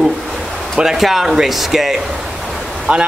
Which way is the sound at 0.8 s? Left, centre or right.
Centre.